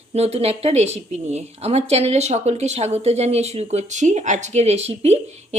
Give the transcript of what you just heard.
নতুন একটা রেসিপি নিয়ে। আমার চ্যানেলে সকলকে স্বাগত জানিয়ে শুরু করছি আজকের রেসিপি।